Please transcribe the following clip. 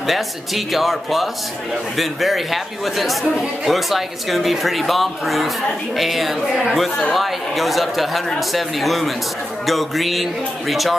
That's the Tikka R Plus. Been very happy with it. Looks like it's going to be pretty bomb-proof, and with the light, it goes up to 170 lumens. Go green, recharge.